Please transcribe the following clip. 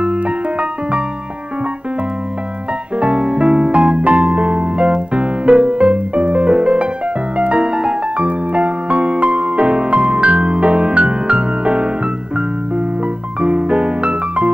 (no speech)